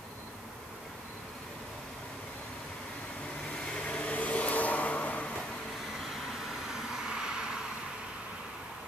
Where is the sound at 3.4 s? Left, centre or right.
Centre.